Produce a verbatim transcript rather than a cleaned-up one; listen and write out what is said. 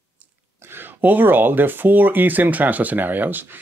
Overall, there are four eSIM transfer scenarios.